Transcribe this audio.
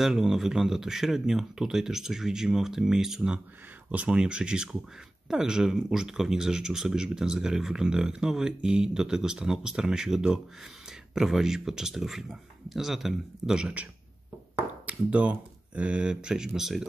No, wygląda to średnio. Tutaj też coś widzimy w tym miejscu na osłonie przycisku. Także użytkownik zażyczył sobie, żeby ten zegarek wyglądał jak nowy i do tego stanu postaramy się go doprowadzić podczas tego filmu. Zatem do rzeczy. Przejdźmy sobie.